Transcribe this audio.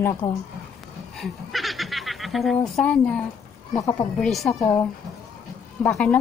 Ako. Pero sana makapag-brace ako. Baka.